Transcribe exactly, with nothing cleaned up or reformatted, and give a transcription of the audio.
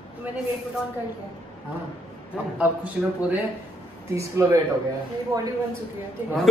तो मैंने weight put on कर लिया। हाँ, अब, अब खुशी में पूरे तीस किलो वेट हो गया है। मेरी बॉडी बन चुकी है, ठीक है।